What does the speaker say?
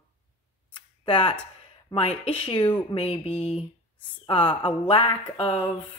That my issue may be a lack of